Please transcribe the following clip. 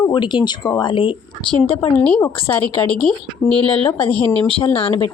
ఉడికించుకోవాలి. చింతపండుని ఒకసారి కడిగి నీళ్ళల్లో 15 నిమిషాలు నానబెట్టుకోవాలి.